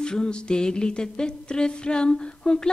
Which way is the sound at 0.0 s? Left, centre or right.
Left.